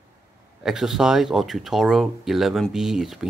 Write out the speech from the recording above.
Exercise or tutorial 11B is being